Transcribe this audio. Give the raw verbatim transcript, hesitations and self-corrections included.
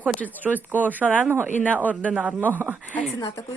Хочеться щось такого шаленого і неординарного. А ціна такої?